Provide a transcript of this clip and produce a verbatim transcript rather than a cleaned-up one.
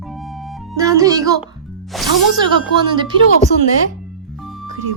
나는 이거 잠옷을 갖고 왔는데 필요가 없었네. 그리고.